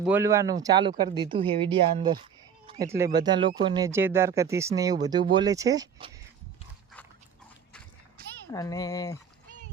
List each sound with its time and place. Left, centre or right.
0.0 s speech: centre
8.5 s speech: centre